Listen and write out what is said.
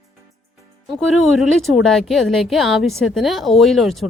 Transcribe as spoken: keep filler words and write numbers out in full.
നമുക്കൊരു ഉരുളി ചൂടാക്കി അതിലേക്ക് ആവശ്യത്തിന് ഓയിൽ ഒഴിച്ചു.